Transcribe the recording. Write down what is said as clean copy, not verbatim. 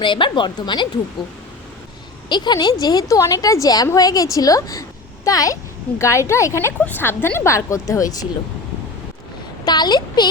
এবার বর্ধমানে ঢুকবো। এখানে যেহেতু অনেকটা জ্যাম হয়ে গেছিলো, তাই গাড়িটা এখানে খুব সাবধানে বার করতে হয়েছিল। টালির।